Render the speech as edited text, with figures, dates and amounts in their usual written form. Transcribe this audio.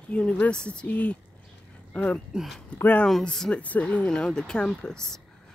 University grounds, let's say, you know, the campus.